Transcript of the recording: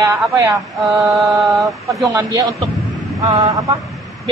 Apa ya, perjuangan dia untuk apa?